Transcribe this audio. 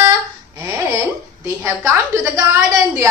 And they have come to the garden. They